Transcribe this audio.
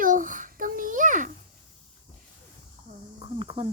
อยู่ตรงนี้อ่ะ คนๆ